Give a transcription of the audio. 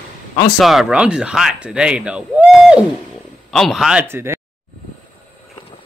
I'm sorry, bro. I'm just hot today, though. Woo! I'm hot today.